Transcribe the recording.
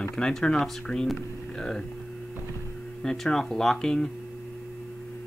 Can I turn off screen? Can I turn off locking?